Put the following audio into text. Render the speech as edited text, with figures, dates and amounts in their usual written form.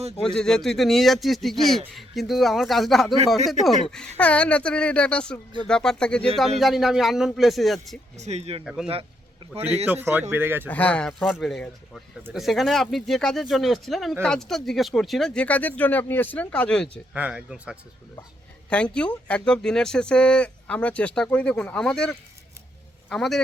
বলছে যে তুই তো নিয়ে যাচ্ছিস ঠিকই, কিন্তু আমার কাজটা আদৌ হবে তো? হ্যাঁ, ন্যাচারালি এটা একটা ব্যাপার থাকে, যেহেতু আমি জানি না, আমি আননোন প্লেসে যাচ্ছি। সেই জন্য এখন অতিরিক্ত ফ্রড বেড়ে গেছে তো। হ্যাঁ, ফ্রড বেড়ে গেছে। তো ফ্রডটা বেড়ে গেছে। সেখানে আপনি যে কাজের জন্য এসেছিলেন, আমি কাজটা জিজ্ঞেস করছি না, যে কাজের জন্য আপনি এসেছিলেন কাজ হয়েছে? হ্যাঁ, একদম successful. Thank you. একদম দিনের শেষে আমরা চেষ্টা করি, দেখুন আমাদের আমাদের।